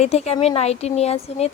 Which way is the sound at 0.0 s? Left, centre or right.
Left.